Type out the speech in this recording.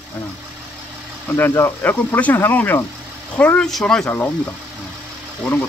예. 근데 이제 에어컨 플러싱을 해놓으면 훨 시원하게 잘 나옵니다. 예. 그런.